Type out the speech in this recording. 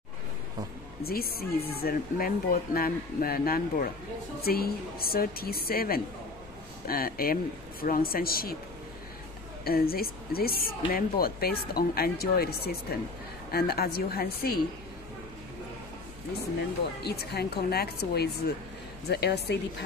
This is the mainboard number Z37 M from Sunchip. This mainboard based on Android system, and as you can see, this mainboard, it can connect with the LCD.